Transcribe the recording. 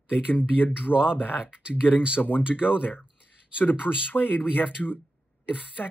They can be a drawback to getting someone to go there. So to persuade, we have to